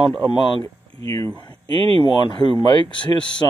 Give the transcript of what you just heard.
Among you anyone who makes his son.